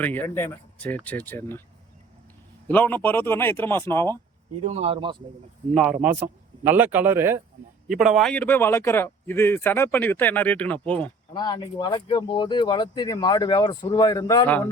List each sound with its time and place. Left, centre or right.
0.0 s speech: centre
2.6 s speech: centre
4.6 s speech: right
5.7 s speech: centre
11.3 s speech: centre